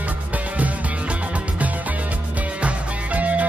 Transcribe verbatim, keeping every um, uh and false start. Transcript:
(no speech)